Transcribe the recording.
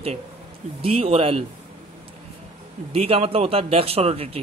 D और L. D का मतलब होता है डेक्स्ट्रोरोटेटरी।